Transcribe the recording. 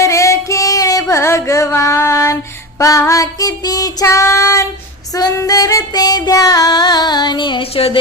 खेळ भगवान. पहा किती छान सुंदर ते ध्यान, यशोदे.